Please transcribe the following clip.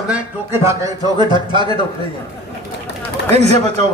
ठोके ठाके, ठोके ठक ठाके ठोकेंगे, इनसे बचो।